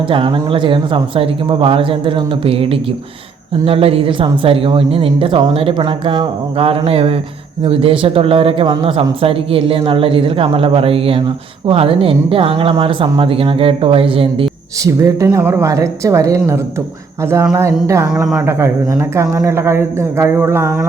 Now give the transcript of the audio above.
ആണുങ്ങൾ ചേർന്ന് സംസാരിക്കുമ്പോൾ ബാലചന്ദ്രൻ ഒന്ന് പേടിക്കും എന്നുള്ള രീതിയിൽ സംസാരിക്കുമ്പോൾ ഇനി നിന്റെ സൗന്ദര്യ പിണക്കം കാരണം വിദേശത്തുള്ളവരൊക്കെ വന്ന് സംസാരിക്കുകയല്ലേ എന്നുള്ള രീതിയിൽ കമല പറയുകയാണ്. ഓ, അതിന് എന്റെ ആങ്ങളമാർ സമ്മതിക്കണം കേട്ടോ വൈജയന്തി. ശിവേട്ടൻ അവർ വരച്ച വരയിൽ നിർത്തും. അതാണ് എന്റെ ആങ്ങളമാരുടെ കഴിവ്. നിനക്ക് അങ്ങനെയുള്ള കഴിവുള്ള ആങ്ങള.